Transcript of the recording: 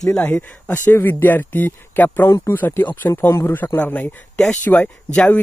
आहे असे विद्यार्थी कॅप राऊंड 2साठी ऑप्शन फॉर्म भरू शकणार नाही. त्याशिवाय ज्या